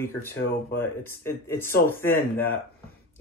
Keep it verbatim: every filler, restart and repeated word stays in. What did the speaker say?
Week or two, but it's it, it's so thin that